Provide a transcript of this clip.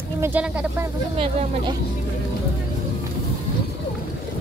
Ni berjalan kat depan, lepas tu Mel balik eh.